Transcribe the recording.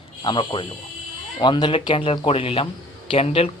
আমরা করে নেব। অন্ধের ক্যান্ডেল করে নিলাম। ক্যান্ডেল।